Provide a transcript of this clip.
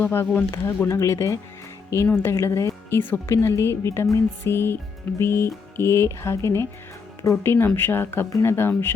ವಾಗುವಂತಹ ಗುಣಗಳಿದೆ. ಏನು ಅಂತ ಹೇಳಿದ್ರೆ, ಈ ಸೊಪ್ಪಿನಲ್ಲಿ vitamin C, B, A ಹಾಗೆಯೇ ಪ್ರೋಟೀನ್ ಅಂಶ, ಕಬ್ಬಿಣದ ಅಂಶ.